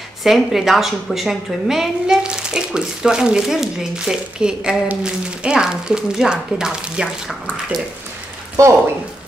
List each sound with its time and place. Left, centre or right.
0.2 s a woman's voice: centre
8.6 s speech: right